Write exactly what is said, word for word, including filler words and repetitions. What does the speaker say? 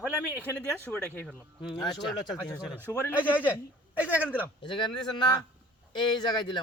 তাহলে আমি এখানে দিয়ে সুপারিটা খেয়ে ফেললাম। হুম, সুপারি চলতি হ্যাঁ, চলেন। সুপারি। এই যে এই যে এই যে এখানে দিলাম। এই জায়গায় দিয়েছেন না, এই জায়গায় দিলাম।